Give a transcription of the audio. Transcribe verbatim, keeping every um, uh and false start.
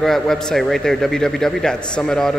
Website right there, w w w dot summit auto.